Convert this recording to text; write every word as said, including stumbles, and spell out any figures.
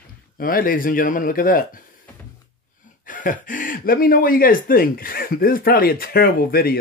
All right, ladies and gentlemen, look at that. Let me know what you guys think. This is probably a terrible video.